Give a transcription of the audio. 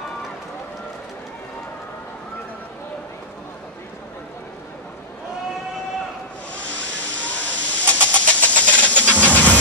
(no speech)